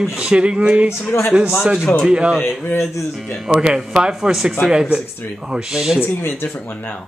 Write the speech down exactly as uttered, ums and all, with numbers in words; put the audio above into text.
You kidding me? So we don't have this is such code. B L. Okay, we're gonna do this again. Okay, five four six three. Five four six three. Oh shit! Wait, it's gonna give me a different one now.